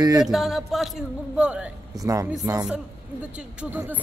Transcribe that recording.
Dana plaćam zbog Bore. Mislila Znam, znam. sam da će čudo da se